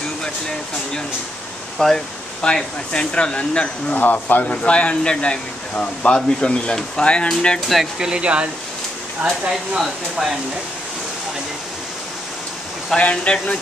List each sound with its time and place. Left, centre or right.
1.8 s speech: centre
4.0 s speech: left; by 7.6 s centre
7.6 s speech: centre
8.0 s speech: centre
9.5 s speech: centre
12.9 s speech: left